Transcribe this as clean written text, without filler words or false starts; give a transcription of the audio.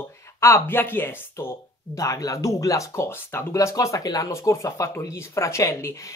Abbia chiesto Douglas Costa. Douglas Costa che l'anno scorso ha fatto gli sfracelli.